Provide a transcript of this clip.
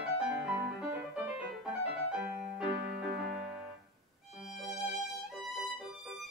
(no speech)